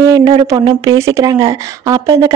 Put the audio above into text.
இன்னொரு பொண்ணும் பேசிக்கிறாங்க. அப்ப இந்த